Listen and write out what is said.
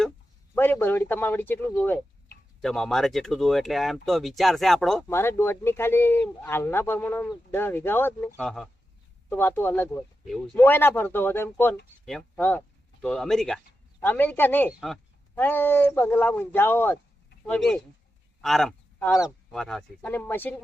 બરોબર, વળી તમારે વળી કેટલું જોવે? ચમ, અમારે જેટલું જોવે એટલે આમ તો વિચાર છે આપણો. મારે દોઢની ખાલી હાલના પ્રમાણે 10 વીઘા હોત ને હા હા તો વાતો અલગ હોત. એવું છે? મોય ના ફરતો હોત એમ કોણ. એમ? હા. તો અમેરિકા? અમેરિકા નહીં. હા. એ બંગલા મુંજા હોત વગે. એવું છે. આરામ. આરામ. વાત સાચી છે. અને મશીન.